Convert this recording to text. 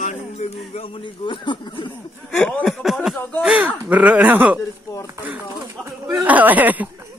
Bro, no. Jadi supporter, bro.